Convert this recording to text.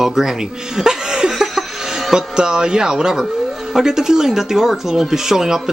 Granny. But, yeah, whatever. I get the feeling that the Oracle won't be showing up.